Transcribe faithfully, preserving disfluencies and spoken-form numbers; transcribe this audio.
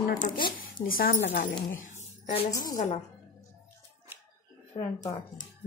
नटों के निशान लगा लेंगे। पहले हम गला फ्रंट पार्ट में।